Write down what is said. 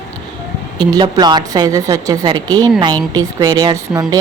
ఇందులో plot sizes వచ్చేసరికి 90 square yards నుండి